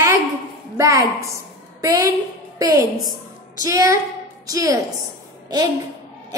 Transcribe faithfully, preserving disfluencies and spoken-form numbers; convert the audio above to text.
Bag, bags, pen, pens, chair, chairs, egg.